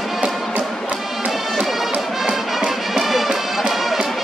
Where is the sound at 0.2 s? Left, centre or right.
Right.